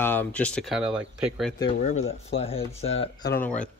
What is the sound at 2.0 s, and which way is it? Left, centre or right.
Speech, left.